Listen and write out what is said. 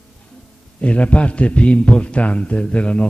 È la parte più importante della nostra.